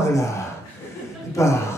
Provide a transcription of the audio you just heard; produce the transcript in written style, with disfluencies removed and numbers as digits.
De là. Il part.